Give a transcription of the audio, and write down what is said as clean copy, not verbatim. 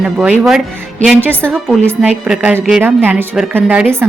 बॉईवड यांच्यासह पोलीस नाईक प्रकाश गेडाम, ज्ञानेश्वर खंदाडे.